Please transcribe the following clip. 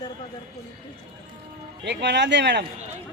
एक बना दे मैडम।